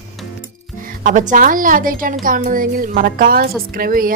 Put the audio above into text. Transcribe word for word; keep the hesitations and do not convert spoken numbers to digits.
അപ്പോൾ ചാനൽ ആദ്യമായിട്ടാണ് കാണുന്നതെങ്കിൽ മറക്കാതെ സബ്സ്ക്രൈബ് ചെയ്യുക.